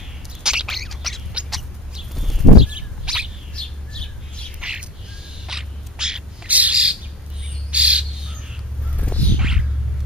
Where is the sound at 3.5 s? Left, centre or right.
Left.